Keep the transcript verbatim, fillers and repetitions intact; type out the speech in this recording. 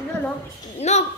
No, no. No.